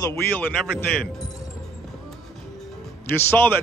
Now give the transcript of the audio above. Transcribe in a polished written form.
The wheel and everything. You saw that.